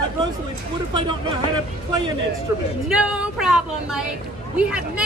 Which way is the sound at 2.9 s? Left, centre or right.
Centre.